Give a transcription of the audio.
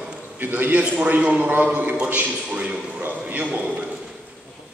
Підгаєцьку районну раду і Баришівську районну раду. Є голови?